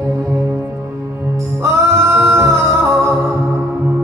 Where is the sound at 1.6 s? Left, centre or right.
Right.